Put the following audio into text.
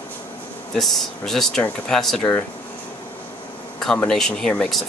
This resistor and capacitor combination here makes a